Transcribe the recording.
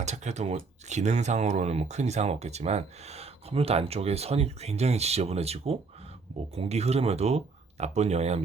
장착해도 뭐 기능상으로는 뭐 큰 이상은 없겠지만 컴퓨터 안쪽에 선이 굉장히 지저분해지고 뭐 공기 흐름에도 나쁜 영향을.